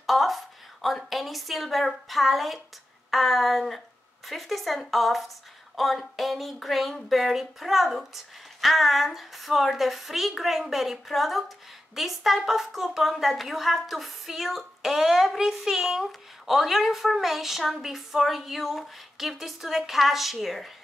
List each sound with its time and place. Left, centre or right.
0.0 s a woman's voice: centre